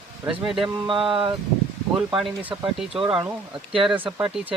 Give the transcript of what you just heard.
રજમી ડેમમાં કુલ પાણીની સપાટી 94, અત્યારે સપાટી છે.